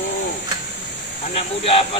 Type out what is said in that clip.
Anak muda apa?